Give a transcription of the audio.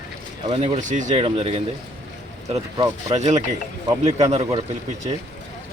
అవన్నీ కూడా సీజ్ చేయడం జరిగింది. తర్వాత ప్రజలకి, పబ్లిక్ అందరూ కూడా పిలిపించి.